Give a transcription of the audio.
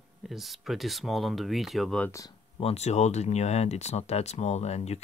It's pretty small on the video, but once you hold it in your hand, it's not that small, and you